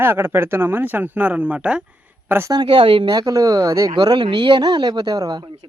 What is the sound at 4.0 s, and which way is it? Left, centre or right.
Speech, right.